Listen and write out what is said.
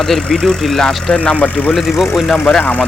আমাদের ভিডিওটির লাস্টের নাম্বারটি বলে দিব, ওই নাম্বারে আমাদের।